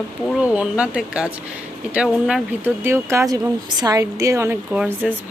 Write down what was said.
পুরো ওড়নাতে কাজ, এটা ওড়নার ভিতর দিয়েও কাজ এবং সাইড দিয়ে অনেক গর্জিয়াস।